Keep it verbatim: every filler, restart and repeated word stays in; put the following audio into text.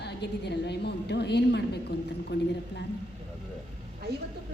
ಗೆದ್ದಿದ್ದೀರಲ್ವ amount, ಏನು ಮಾಡಬೇಕು ಅಂತ ಅಂದ್ಕೊಂಡಿದ್ದೀರಾ ಪ್ಲಾನ್? ಐವತ್ತು.